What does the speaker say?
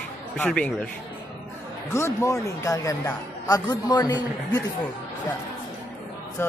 It should be English. Good morning, kaganda. Good morning, beautiful. Yeah. So